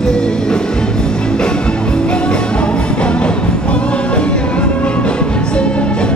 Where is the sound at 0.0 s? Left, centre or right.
Centre.